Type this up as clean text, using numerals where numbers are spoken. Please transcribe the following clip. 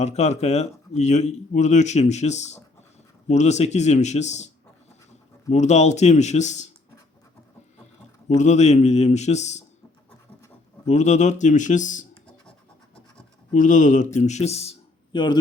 Arka arkaya burada 3 yemişiz. Burada 8 yemişiz. Burada 6 yemişiz. Burada da 7 yemişiz. Burada 4 yemişiz. Burada da 4 yemişiz. Gördüğünüz